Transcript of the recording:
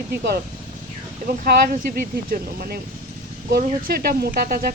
বৃদ্ধিকরণ এবং খাওয়ার রুচি বৃদ্ধির জন্য, মানে গরু হচ্ছে এটা মোটা তাজা।